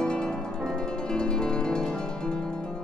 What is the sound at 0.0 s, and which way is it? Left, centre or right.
Music, centre.